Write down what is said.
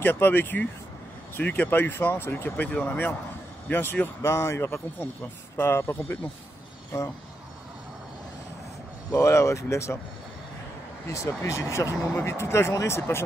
Qui n'a pas vécu, celui qui n'a pas eu faim, celui qui n'a pas été dans la merde, bien sûr, ben il va pas comprendre, quoi. Pas complètement. Voilà. Bon voilà, ouais, je vous laisse là. Peace, plus j'ai dû charger mon mobile toute la journée, c'est pas